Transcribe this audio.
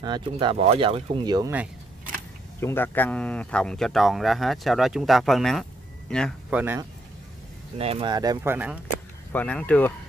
Chúng ta bỏ vào cái khung dưỡng này, chúng ta căng thòng cho tròn ra hết, sau đó chúng ta phơi nắng nha, phơi nắng. Anh em đem phơi nắng, phơi nắng trưa.